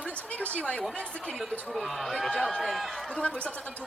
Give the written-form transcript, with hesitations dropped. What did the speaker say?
송혜교 씨와의 워맨스 케미로 또 주목을 받고 있죠. 네. 그동안 볼 수 없었던 두